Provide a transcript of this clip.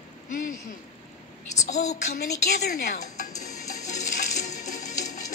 Mm-hmm. It's all coming together now.